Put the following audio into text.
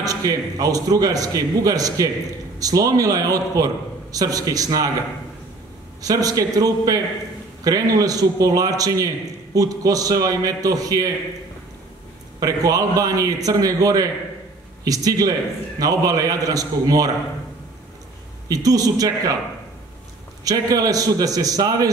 Nemačke, Austrougarske i Bugarske slomila je otpor srpskih snaga. Srpske trupe krenule su u povlačenje put Kosova i Metohije, preko Albanije i Crne Gore i stigle na obale Jadranskog mora. I tu su čekale. Čekale su da se